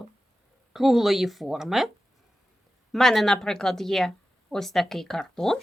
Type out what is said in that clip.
Круглої форми. У мене, наприклад, є ось такий картон.